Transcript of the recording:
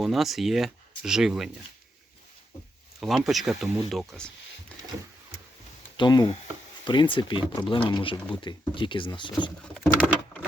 У нас є живлення. Лампочка тому доказ. Тому, в принципі, проблема може бути тільки з насосом.